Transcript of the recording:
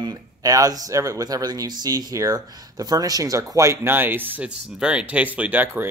With everything you see here, the furnishings are quite nice. It's very tastefully decorated.